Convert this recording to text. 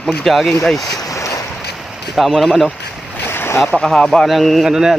Mag-jogging, guys. Kita mo naman, oh. Napakahaba ng ano na yan.